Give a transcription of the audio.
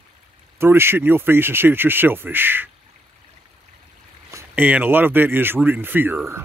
throw this shit in your face and say that you're selfish. And a lot of that is rooted in fear.